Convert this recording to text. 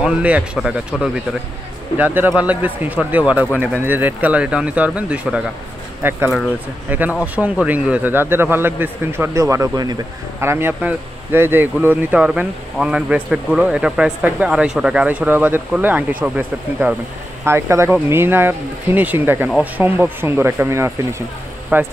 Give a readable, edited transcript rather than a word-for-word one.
Only 100 টাকা ছোটোর ভিতরে। যার যারা ভালো লাগবে স্ক্রিনশট দিয়ে অর্ডার করে নেবেন। যে রেড কালার, এটাও নিতে পারবেন 200 টাকা, এক কালার রয়েছে। এখানে অসংখ্য রিং রয়েছে, যার যারা ভালো লাগবে স্ক্রিনশট দিয়ে অর্ডার করে নেবে। আর আমি আপনার যে এগুলো নিতে পারবেন অনলাইন ব্রেসলেটগুলো, এটা প্রাইস থাকবে 250 টাকা। 250 টাকা বাজেট করলে আংটি সহ ব্রেসলেট নিতে পারবেন। আর একটা দেখো মিনার ফিনিশিং দেখেন, অসম্ভব সুন্দর একটা মিনার ফিনিশিং, প্রাইস।